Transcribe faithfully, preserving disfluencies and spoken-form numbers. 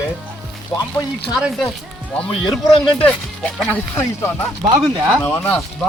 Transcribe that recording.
వామ్మ, ఈ కార్ అంటే, వామ్మ, ఎరుపు రంగు అంటే వామ్మ, నాకు చాలా ఇష్టం అన్న. బాగుందా? అన్న, అన్న.